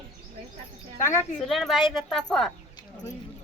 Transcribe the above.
सांगा की. सुलेनबाई दत्ता पवार.